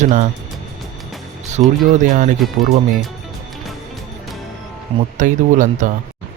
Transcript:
రోజున సూర్యోదయానికి పూర్వమే ముత్తైదువులంతా.